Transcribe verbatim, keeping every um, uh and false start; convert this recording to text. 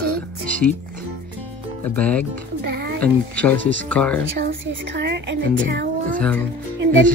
Seat, a bag, Bag, and Chelsea's car. Chelsea's car, and a And then towel. A towel. And then.